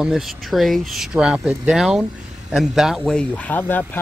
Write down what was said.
On this tray, strap it down, and that way you have that.